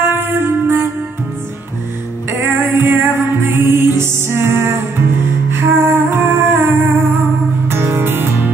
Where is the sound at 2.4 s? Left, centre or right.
Right.